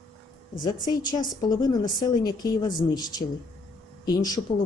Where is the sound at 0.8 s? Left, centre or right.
Centre.